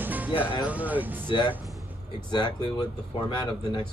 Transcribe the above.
Yeah, I don't know exactly what the format of the next